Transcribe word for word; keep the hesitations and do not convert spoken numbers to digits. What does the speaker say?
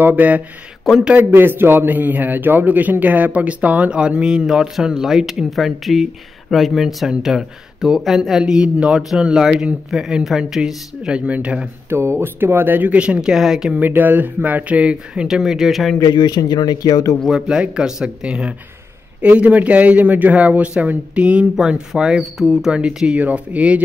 Job है, contract based job नहीं है। जॉब लोकेशन क्या है? Pakistan Army Northern Light Infantry Regiment Centre, तो N L E Northern Light Infantry Regiment है। तो उसके बाद एजुकेशन क्या है कि middle, matric, intermediate and graduation जिन्होंने किया हो तो वो अप्लाई कर सकते हैं। एज लिमिट क्या है? एज लिमिट जो है वो seventeen point five to twenty three year of age।